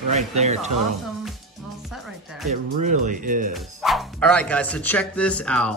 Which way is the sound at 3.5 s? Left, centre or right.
Centre.